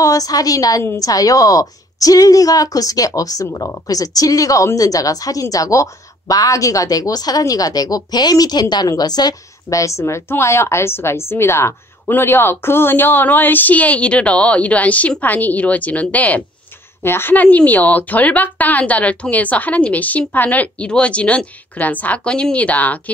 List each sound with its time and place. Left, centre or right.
0.0 s a woman's voice: left; by 16.4 s centre
17.0 s speech: left